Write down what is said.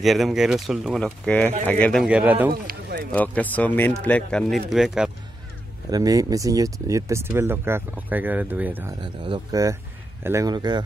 Gerdém gersuldung, odokké agerdém gerradung. Odokké so main flag kanni duye ka. Mising Youth Festival lokké okai kídar duye, odokké élé ngolukké.